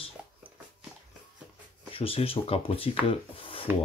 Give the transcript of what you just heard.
Și o să iese o capoțică foarte.